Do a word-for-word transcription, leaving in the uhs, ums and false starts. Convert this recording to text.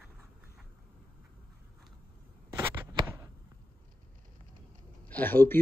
I hope you.